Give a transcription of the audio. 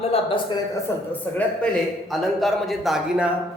आपल्याला अभ्यास करायचा असेल तर सगळ्यात पहिले अलंकार म्हणजे दागिना.